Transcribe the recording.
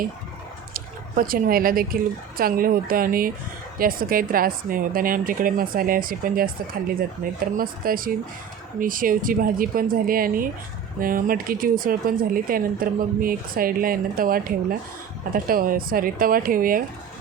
पचन व्हायला देखील चांगलं होतं आणि जास्त काही त्रास नाही होत. आणि आमच्याकडे मसाले असे पण जास्त खाल्ले जात नाही. तर मस्त अशी मी शेवची भाजी पण झाली आणि मटकीची उसळ पण झाली. त्यानंतर मग मी एक साईडला आहे ना तवा ठेवला. आता तवा ठेवूया.